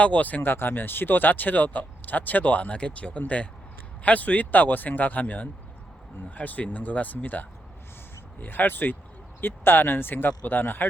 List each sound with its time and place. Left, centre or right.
0.0 s speech: left